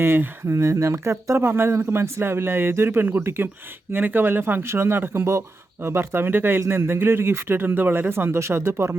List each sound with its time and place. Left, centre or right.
0.0 s a man's voice: right
0.5 s a man's voice: right